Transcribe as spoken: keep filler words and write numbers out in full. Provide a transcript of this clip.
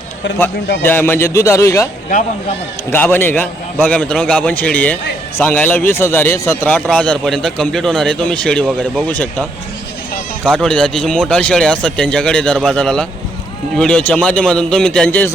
पर्यंत देऊन टाकू. द्या- म्हणजे दुधारू आहे का? गाभण, गाभण. गाभण आहे का? बघा मित्रांनो, गाभण शेळी आहे. सांगायला वीस हजार आहे, सतरा अठरा हजारपर्यंत कंप्लीट होणार आहे. तुम्ही शेळी वगैरे बघू शकता. काठेवाडी जातीची मोठा शेळी असतात त्यांच्याकडे दर बाजाराला. व्हिडिओच्या माध्यमातून तुम्ही त्यांचे.